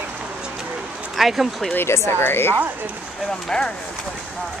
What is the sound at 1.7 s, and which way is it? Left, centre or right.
Speech, left.